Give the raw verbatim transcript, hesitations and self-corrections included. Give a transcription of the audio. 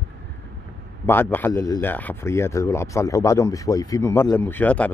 بعد محل الحفريات هذول عم بصلحوا بعدهم بشوي، في ممر للمشاة. عم.